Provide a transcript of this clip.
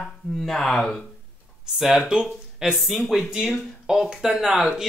Certo? É 5-etil octanal. E